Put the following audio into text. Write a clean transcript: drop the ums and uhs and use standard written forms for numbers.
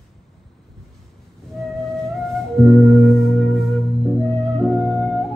(no speech)